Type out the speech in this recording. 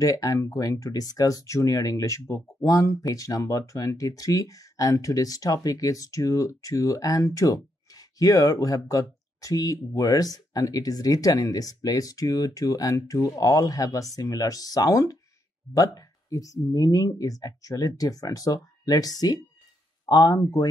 Today I'm going to discuss Junior English Book 1, page number 23, and today's topic is 2, 2 and 2. Here we have got three words and it is written in this place 2, 2 and 2 all have a similar sound, but its meaning is actually different. So let's see. I'm going